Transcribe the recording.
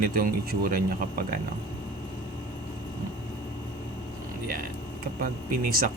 Ito yung itsura niya kapag ano. Yan. Kapag pinisak.